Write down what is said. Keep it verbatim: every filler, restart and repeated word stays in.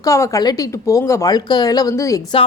புர்காவை கழட்டிட்டு போங்க, வாழ்க்கையில் வந்து எக்ஸாம்.